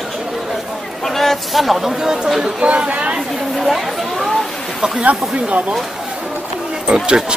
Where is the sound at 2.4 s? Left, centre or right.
Right.